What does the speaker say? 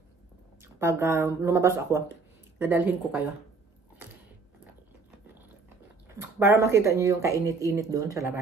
Pag lumabas ako, dadalhin ko kayo. Para makita niyo yung kainit-init doon sa labas.